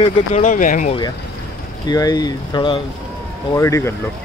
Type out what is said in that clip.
मेरे को थोड़ा वहम हो गया कि भाई थोड़ा अवॉइड ही कर लो।